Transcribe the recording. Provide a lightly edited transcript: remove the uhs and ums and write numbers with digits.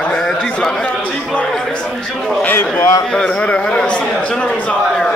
Man, G Block. G Block, there's some generals. Hey, boy. Hold on. Some generals out there.